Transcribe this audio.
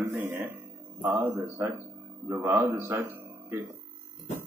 نہیں ہے۔ آد سچ، جگاد سچ۔